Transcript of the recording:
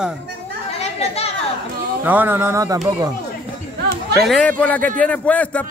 No, no, no, no, tampoco. Pelee por la que tiene puesta.